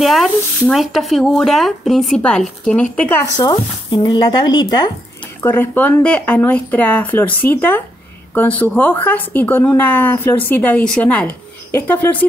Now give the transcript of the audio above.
Crear nuestra figura principal, que en este caso, en la tablita, corresponde a nuestra florcita con sus hojas y con una florcita adicional. Esta florcita